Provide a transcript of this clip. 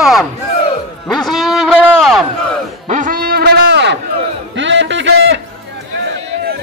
Mising réngam! Mising réngam! TMPK!